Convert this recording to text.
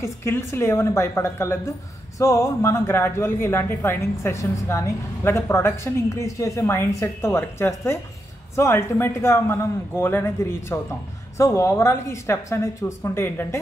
Skills లేవని భయపడక్కర్లేదు. So మనం గ్రాడ్యువల్గా ఇలాంటి ట్రైనింగ్ సెషన్స్ కానీ లేదా ప్రొడక్షన్ ఇంక్రీజ్ చేసే మైండ్ సెట్తో వర్క్ చేస్తే సో అల్టిమేట్గా మనం గోల్ అనేది రీచ్ అవుతాం. సో ఓవరాల్గా ఈ స్టెప్స్ అనేది చూసుకుంటే ఏంటంటే.